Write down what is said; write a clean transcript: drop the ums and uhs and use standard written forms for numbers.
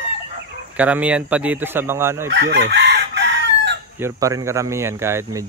Karamihan pa dito sa mga ano, eh, pure eh. Pure pa rin karamihan kahit medyo.